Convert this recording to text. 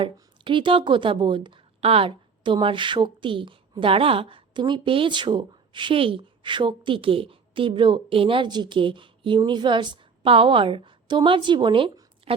কৃতজ্ঞতাবোধ আর তোমার শক্তি দ্বারা তুমি পেয়েছো সেই শক্তিকে, তীব্র এনার্জিকে, ইউনিভার্স পাওয়ার তোমার জীবনে।